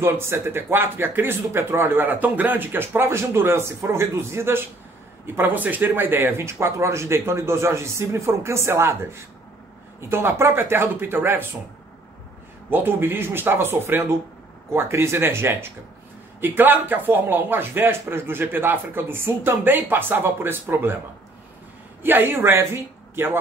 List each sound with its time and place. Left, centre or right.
0.0 s speech: right
12.6 s speech: right
22.0 s a man's voice: right